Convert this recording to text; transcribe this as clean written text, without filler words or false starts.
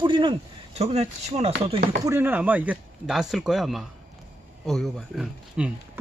뿌리는 저기다 심어놨어도 이게 뿌리는 아마 이게 났을 거야 아마. 이거 봐. 응. 응.